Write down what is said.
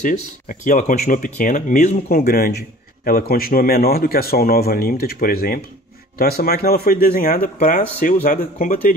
Aqui ela continua pequena, mesmo com o grande, ela continua menor do que a Solnova Unlimited, por exemplo. Então essa máquina ela foi desenhada para ser usada com bateria.